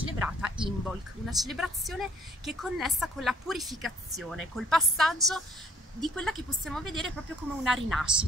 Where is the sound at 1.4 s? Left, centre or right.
Centre.